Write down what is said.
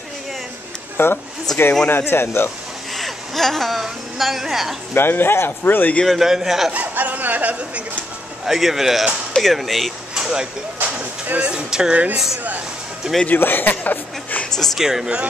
Pretty good. Huh? Okay, 1 out of 10 though. 9.5. 9.5. Really? You give it a 9.5? I don't know. I'd have to think about it. I give it an 8. I liked it. Twists and turns. It made you laugh. It's a scary movie.